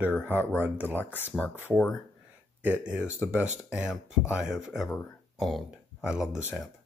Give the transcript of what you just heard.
Hot Rod Deluxe Mark IV. It is the best amp I have ever owned. I love this amp.